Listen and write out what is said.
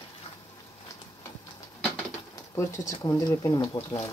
பொரிச்சு வச்சுருக்க முந்திரி பருப்பையும் நம்ம போட்டுடலாம்.